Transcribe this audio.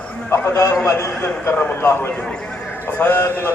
أقداهم علي كرم الله وجهه وفاطمة.